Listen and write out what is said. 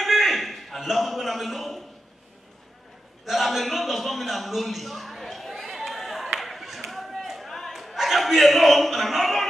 Me. I love it when I'm alone. That I'm alone does not mean I'm lonely. I can be alone, but I'm not lonely.